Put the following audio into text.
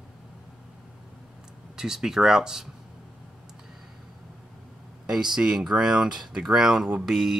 Two speaker outs, AC and ground. The ground will be